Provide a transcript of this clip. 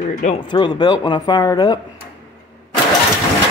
Don't throw the belt when I fire it up.